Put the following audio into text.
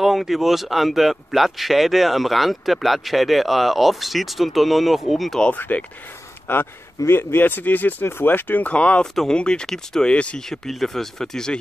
Die was an der Blattscheide, am Rand der Blattscheide aufsitzt und dann noch nach oben drauf steigt. Wer sich das jetzt nicht vorstellen kann, auf der Homepage gibt es da eh sicher Bilder für diese.